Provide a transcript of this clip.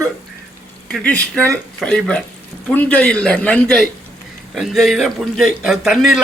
Traditional fibre. புஞ்சை இல்லை, நஞ்சை. நஞ்சையில் புஞ்சை. அது தண்ணி.